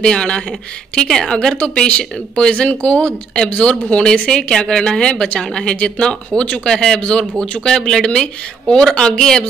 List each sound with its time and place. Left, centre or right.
0.0 s a man's voice: centre